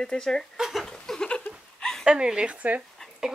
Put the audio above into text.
Dit is er. En nu ligt ze. Ik